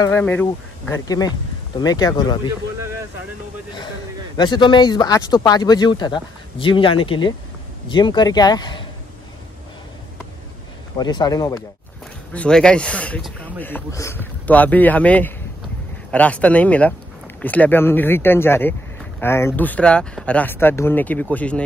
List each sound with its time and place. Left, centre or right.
0.0 s speech: centre
4.4 s speech: centre
11.0 s speech: centre
12.3 s speech: centre